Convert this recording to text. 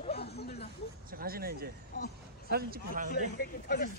아, 힘들다. 자, 가시네 이제. 사진 찍고 가는데.